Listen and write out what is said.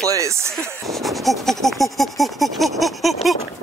Place.